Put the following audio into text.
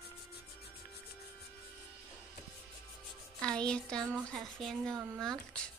Ahí estamos haciendo march.